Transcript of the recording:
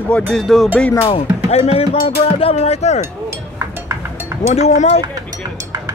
Boy, this dude beating on. Hey, man, I'm gonna grab that one right there. You wanna do one more?